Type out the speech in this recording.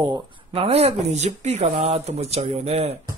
720p かなと思っちゃうよね。